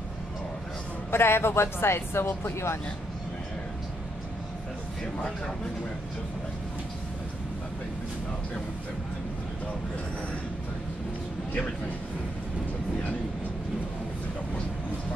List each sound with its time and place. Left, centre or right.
1.1 s speech: left